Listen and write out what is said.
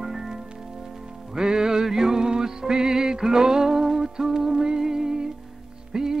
Will you speak low to me? Speak.